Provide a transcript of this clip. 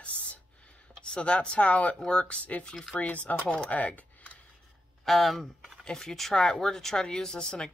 So that's how it works if you freeze a whole egg. If you were to try to use this in a